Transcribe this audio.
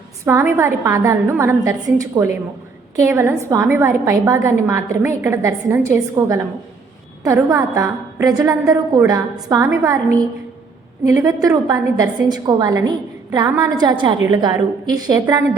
స్వామివారి పాదాలను మనం దర్శించుకోలేము. కేవలం స్వామివారి పైభాగాన్ని మాత్రమే ఇక్కడ దర్శనం చేసుకోగలము. తరువాత ప్రజలందరూ కూడా స్వామివారిని నిలువెత్తు రూపాన్ని దర్శించుకోవాలని రామానుజాచార్యులు గారు ఈ క్షేత్రాన్ని.